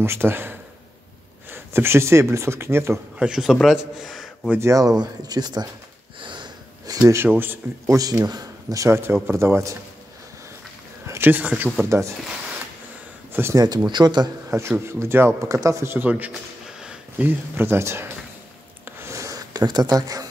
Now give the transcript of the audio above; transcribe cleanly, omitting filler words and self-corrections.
Потому что запчастей облицовки нету. Хочу собрать в идеал его и чисто следующей осенью начать его продавать. Чисто хочу продать. Со снятием учета. Хочу в идеал покататься сезончик и продать. Как-то так.